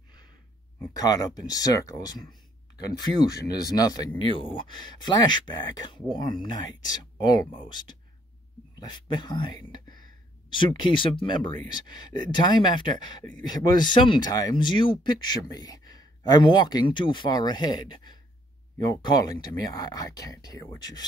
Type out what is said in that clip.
Caught up in circles. Confusion is nothing new. Flashback, warm nights, almost left behind. Suitcase of memories. Time after... Well, sometimes you picture me. I'm walking too far ahead. You're calling to me. I can't hear what you